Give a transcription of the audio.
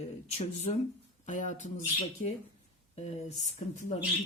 Çözüm hayatınızdaki sıkıntıların.